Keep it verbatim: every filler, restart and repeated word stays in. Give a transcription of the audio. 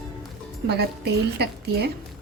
बघा, तेल टाकते आहे.